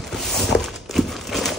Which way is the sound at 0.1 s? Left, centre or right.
Centre.